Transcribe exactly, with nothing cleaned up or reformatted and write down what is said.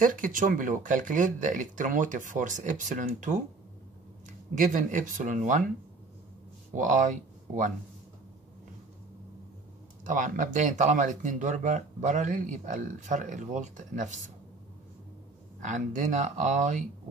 Circuit shown below، calculate the electromotive force epsilon two given epsilon one و I one. طبعا مبدئيا طالما الاتنين دول parallel يبقى الفرق الفولت نفسه. عندنا I.